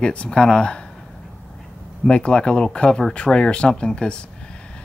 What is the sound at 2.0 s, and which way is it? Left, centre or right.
A man's voice, centre.